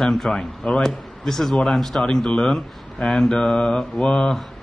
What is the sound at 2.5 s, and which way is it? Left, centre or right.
A man's voice, centre.